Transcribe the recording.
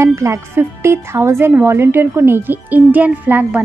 Flag 50,000 ଭଲେଣ୍ଟିୟରକୁ ନେଇକି Indian flag.